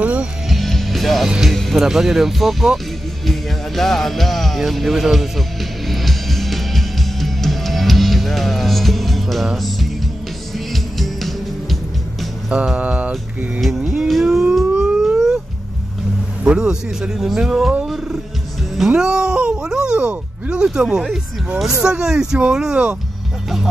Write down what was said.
Boludo. Ya, Para que lo enfoco. Y andá. Y yo voy sacando eso. Para. Boludo, sigue saliendo en vivo. ¡No, boludo! Mirá dónde estamos. Sacadísimo, boludo. Sacadísimo, boludo.